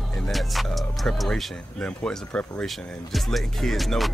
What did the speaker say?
And that's preparation, the importance of preparation, and just letting kids know.